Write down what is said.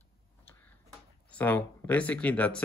So basically that's